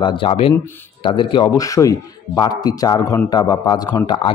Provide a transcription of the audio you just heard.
যাবেন তাদেরকে অবশ্যই বাড়তি 4 ঘন্টা বা 5 ঘন্টা।